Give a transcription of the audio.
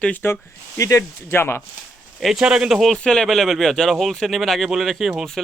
Stock ঈদের জামা। এছাড়া কিন্তু হোলসেল অ্যাভেলেবেল, যারা হোলসেল নেবেন আগে বলে রাখি, হোলসেল।